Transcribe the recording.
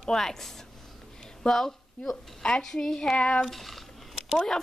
Rex. Well, you actually have only have.